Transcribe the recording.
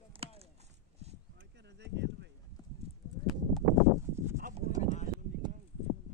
और क्या रज़ाई खेल रही।